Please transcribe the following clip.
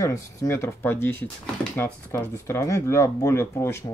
Сантиметров по 10-15 с каждой стороны для более прочного.